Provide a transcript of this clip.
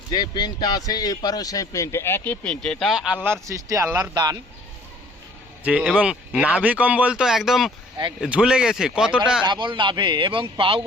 যে প্রিন্টটা আছে এপারও সেই প্রিন্ট, একই প্রিন্ট। এটা আল্লাহর সৃষ্টি, আল্লাহর দান। যে এবং নাভি কম্বল তো একদম ঝুলে গেছে, কতটা ডাবল নাভি এবং পাও।